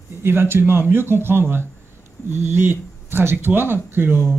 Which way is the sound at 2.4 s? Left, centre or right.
Right.